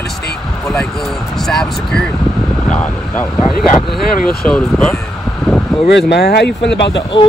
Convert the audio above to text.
Estate or like cybersecurity. Nah, no doubt. Nah, you got a good head on your shoulders, bro. Yeah. Well, Riz, man, how you feel about the old